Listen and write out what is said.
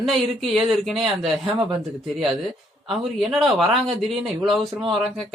என்ன இருக்கு ஏது இருக்குன்னே அந்த ஹேமபந்துக்கு தெரியாது. அவரு என்னடா வராங்க திடீர்னு இவ்வளவு அவசரமா வராங்க,